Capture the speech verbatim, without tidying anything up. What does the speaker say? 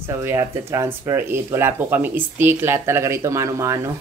So we have to transfer it. Wala po kaming stick. Lahat talaga rito mano-mano.